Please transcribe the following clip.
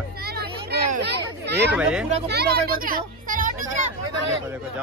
1 बजे। देखो देखो।